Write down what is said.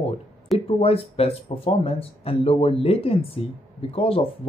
It provides best performance and lower latency because of